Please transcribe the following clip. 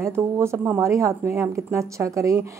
तो वो सब हमारे हाथ में है, हम कितना अच्छा करें।